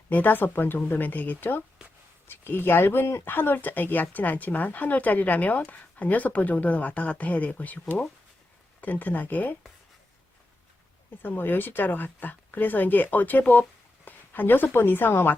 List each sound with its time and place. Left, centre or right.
0.1 s speech: left
3.2 s speech: left
11.2 s speech: left